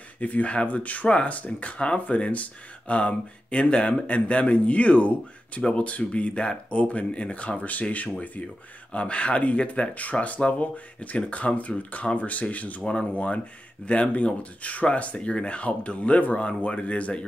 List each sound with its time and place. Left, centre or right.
0.2 s speech: left
8.9 s speech: left
15.1 s speech: left